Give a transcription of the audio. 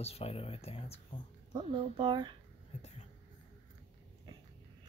Fighter right there. That's cool. What little bar? Right there.